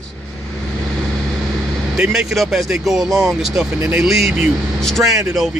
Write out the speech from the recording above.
They make it up as they go along and stuff, and then they leave you stranded over